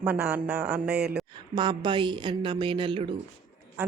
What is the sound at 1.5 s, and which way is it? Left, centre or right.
A woman's voice, centre.